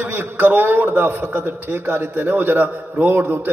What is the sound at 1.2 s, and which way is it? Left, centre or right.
Speech, right.